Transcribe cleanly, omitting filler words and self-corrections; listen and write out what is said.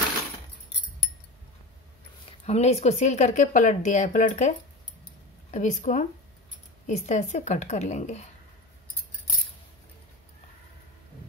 हमने इसको सील करके पलट दिया है। पलट के अब इसको हम इस तरह से कट कर लेंगे।